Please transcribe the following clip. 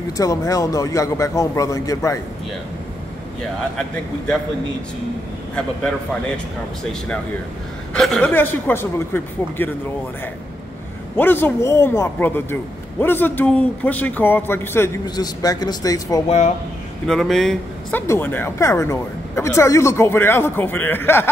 You can tell them, hell no, you got to go back home, brother, and get right. Yeah. Yeah, I think we definitely need to have a better financial conversation out here. Let me ask you a question really quick before we get into all of that. What does a Walmart brother do? What does a dude pushing carts? Like you said, you was just back in the States for a while. You know what I mean? Stop doing that. I'm paranoid. Every time you look over there, I look over there.